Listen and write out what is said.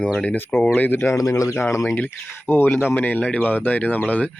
പറഞ്ഞിട്ട് ഇനി സ്ക്രോൾ ചെയ്തിട്ടാണ് നിങ്ങളത് കാണുന്നതെങ്കിൽ പോലും തമ്പനയിലിന്റെ അടിഭാഗത്തായിട്ട് നമ്മളത്.